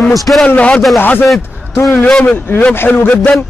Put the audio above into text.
المشكلة النهارده اللي حصلت طول اليوم، اليوم حلو جدا.